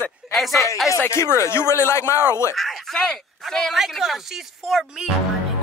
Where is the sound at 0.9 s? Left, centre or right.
Left.